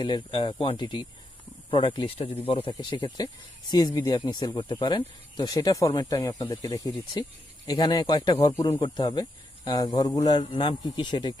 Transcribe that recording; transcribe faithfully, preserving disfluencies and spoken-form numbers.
সেলের quantity, product লিস্টটা যদি বড় থাকে সেক্ষেত্রে সিএসভি দিয়ে আপনি সেল করতে পারেন। তো সেটা ফরম্যাটটা আমি আপনাদেরকে দেখিয়ে দিচ্ছি। এখানে কয়েকটা ঘর পূরণ করতে হবে, ঘরগুলার নাম কি কি সেটা একটু।